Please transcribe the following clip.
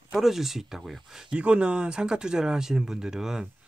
떨어질 수 있다고요. 이거는 상가 투자를 하시는 분들은